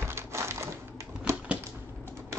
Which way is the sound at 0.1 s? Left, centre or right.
Right.